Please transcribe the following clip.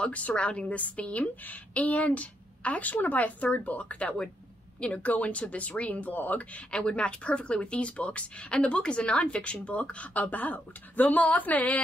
Surrounding this theme, and I actually want to buy a third book that would, you know, go into this reading vlog and would match perfectly with these books. And the book is a nonfiction book about the Mothman.